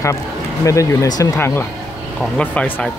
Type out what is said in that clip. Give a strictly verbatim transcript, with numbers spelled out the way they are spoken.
ครับไม่ได้อยู่ในเส้นทางหลักของรถไฟสาย